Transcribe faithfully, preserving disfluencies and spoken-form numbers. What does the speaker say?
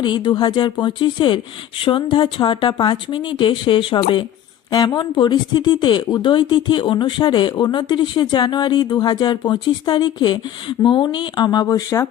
দু হাজার পঁচিশের সন্ধ্যা ছটা পাঁচ মিনিটে শেষ হবে। এমন পরিস্থিতিতে উদয় তিথি অনুসারে উনত্রিশে জানুয়ারি দু হাজার পঁচিশ তারিখে মৌনী অমাবস্যা।